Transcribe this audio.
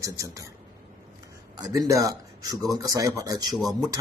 Cancanta. Abinda shugaban ƙasa ya faɗa cewa mutane.